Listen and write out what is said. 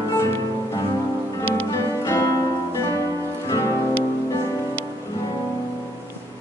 (no speech)